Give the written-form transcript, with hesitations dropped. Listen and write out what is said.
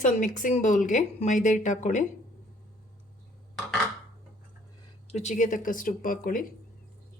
ಒಂದು ಮಿಕ್ಸಿಂಗ್ ಬೌಲ್ಗೆ ಮೈದಾ ಹಿಟ್ಟು ಹಾಕ್ಕೊಳ್ಳಿ. ರುಚಿಗೆ ತಕ್ಕಷ್ಟು ಉಪ್ಪು ಹಾಕ್ಕೊಳ್ಳಿ.